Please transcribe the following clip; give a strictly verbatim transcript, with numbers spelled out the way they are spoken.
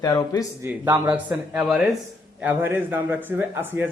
তেরো পিস। জি। দাম রাখছেন এভারেজ? এভারেজ দাম রাখছি ভাই আশি হাজার।